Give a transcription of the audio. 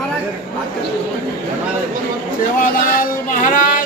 Sevalal Maharaj.